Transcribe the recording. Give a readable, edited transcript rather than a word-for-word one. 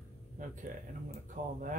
Okay, and I'm going to call that.